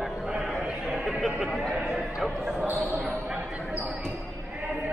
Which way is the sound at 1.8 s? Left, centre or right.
Centre.